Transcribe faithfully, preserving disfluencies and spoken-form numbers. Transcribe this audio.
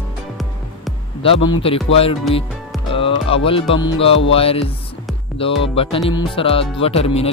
دا به مونږ ته required وي. اول به مونږ wires د button مونږ سره دوه ټرمینل.